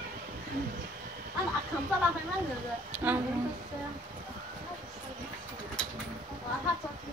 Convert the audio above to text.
Ana akham ta la phai ma le.